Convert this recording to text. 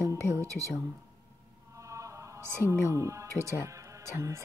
배우 조종, 생명 조작 장사.